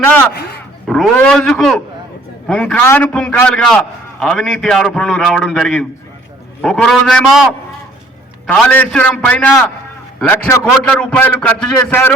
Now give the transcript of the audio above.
రోజుకు పుంకాను పుంకాలుగా అవినీతి ఆరోపణలు రావడం జరిగింది. ఒకరోజేమో కాళేశ్వరం పైన 1,00,000 కోట్ల రూపాయలు ఖర్చు చేశారు.